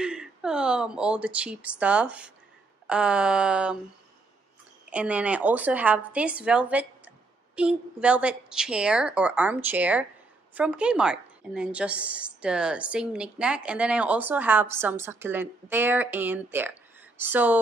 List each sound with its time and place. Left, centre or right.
0.0 s a woman's voice: centre
4.8 s a woman's voice: centre